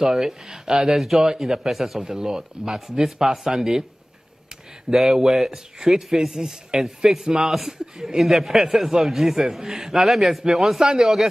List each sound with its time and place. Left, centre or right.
0.0 s speech: centre
4.9 s a man's voice: centre